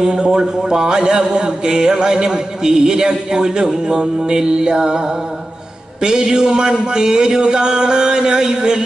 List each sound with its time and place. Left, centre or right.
0.0 s a man's voice: centre
6.0 s a man's voice: centre